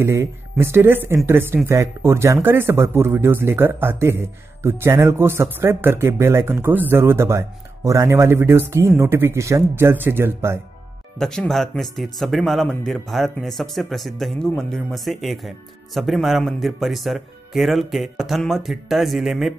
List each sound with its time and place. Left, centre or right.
0.0 s speech: centre
11.1 s speech: centre